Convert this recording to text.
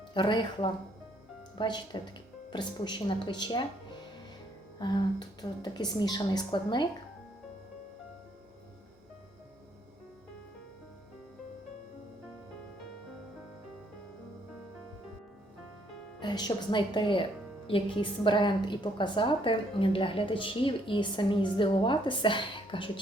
Рихла. Бачите, таке приспущене плече. Тут такий змішаний складник. Щоб знайти якийсь бренд і показати для глядачів, і самі здивуватися, кажуть.